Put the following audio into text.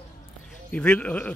I